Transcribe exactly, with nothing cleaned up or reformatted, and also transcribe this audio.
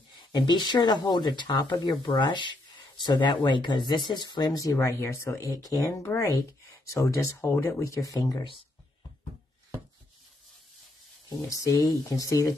And be sure to hold the top of your brush so that way, 'cause this is flimsy right here, so it can break. So just hold it with your fingers. Can you see? You can see the